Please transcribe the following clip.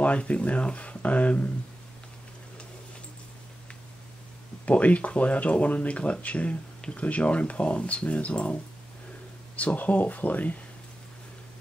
I think they have. But equally, I don't want to neglect you because you're important to me as well. So hopefully